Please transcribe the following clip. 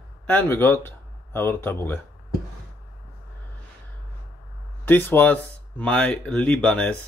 And we got our tabouleh. This was my Lebanese